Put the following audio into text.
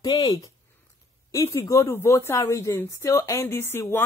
Big. If you go to Volta region, still NDC won.